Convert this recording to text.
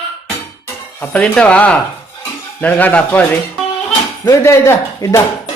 అప్ప తింటావా? దానికంటే అప్ప అది. నువ్వు ఇద్దా ఇద్దా ఇద్దా.